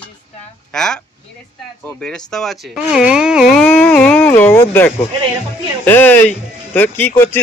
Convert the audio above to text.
হ্যাঁ, ও বেরেস্তাও আছে। রগত দেখো। এই তোর কি করছিস?